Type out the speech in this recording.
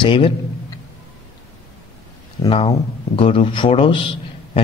Save it. Now go to photos.